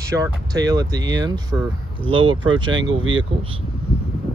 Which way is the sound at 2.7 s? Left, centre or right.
Right.